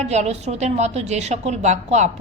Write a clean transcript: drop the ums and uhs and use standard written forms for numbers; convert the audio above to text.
জলস্রোতের মতো যে সকল বাক্য।